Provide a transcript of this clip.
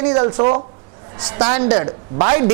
Is also standard. By.